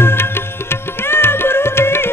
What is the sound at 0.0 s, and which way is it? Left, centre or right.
Music, left.